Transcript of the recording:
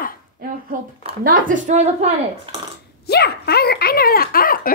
It'll help not destroy the planet. Yeah, I know that.